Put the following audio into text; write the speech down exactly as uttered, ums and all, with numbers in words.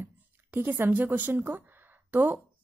ठीक है, समझे क्वेश्चन को। तो।